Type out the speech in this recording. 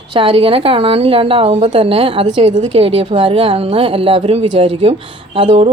ശാരികനെ കാണാനില്ലാണ്ടാവുമ്പോൾ തന്നെ അത് ചെയ്തത് KDFകാരാണെന്ന് എല്ലാവരും വിചാരിക്കും. അതോടുകൂടി.